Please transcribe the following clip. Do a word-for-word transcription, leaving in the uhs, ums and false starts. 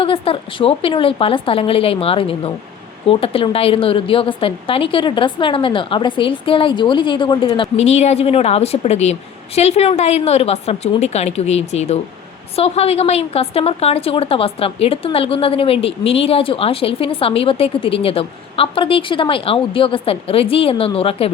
ഉദ്യോഗസ്ഥർ ഷോപ്പിനുള്ളിൽ പല സ്ഥലങ്ങളിലായി മാറി നിന്നു. കൂട്ടത്തിലുണ്ടായിരുന്ന ഒരു ഉദ്യോഗസ്ഥൻ തനിക്കൊരു ഡ്രസ് വേണമെന്ന് അവിടെ സെയിൽസ് ഗേളായി ജോലി ചെയ്തുകൊണ്ടിരുന്ന മിനി രാജുവിനോട് ആവശ്യപ്പെടുകയും ഷെൽഫിലുണ്ടായിരുന്ന ഒരു വസ്ത്രം ചൂണ്ടിക്കാണിക്കുകയും ചെയ്തു. സ്വാഭാവികമായും കസ്റ്റമർ കാണിച്ചു കൊടുത്ത വസ്ത്രം എടുത്തു നൽകുന്നതിനു വേണ്ടി മിനി രാജു ആ ഷെൽഫിന് സമീപത്തേക്ക് തിരിഞ്ഞതും അപ്രതീക്ഷിതമായി ആ ഉദ്യോഗസ്ഥൻ റെജി എന്നൊന്നുറക്കെ.